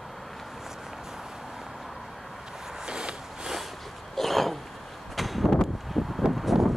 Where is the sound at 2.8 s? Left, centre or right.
Right.